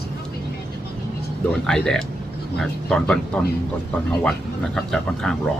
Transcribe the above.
โดนไอแดดนะตอนกลางวันนะครับ จะค่อนข้างร้อน